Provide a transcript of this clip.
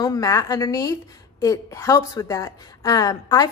mat underneath, it helps with that. I